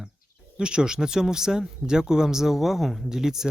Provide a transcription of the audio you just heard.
Ну що ж, на цьому все. Дякую вам за увагу. Діліться.